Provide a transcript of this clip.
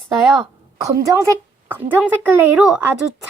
검정색 클레이로 아주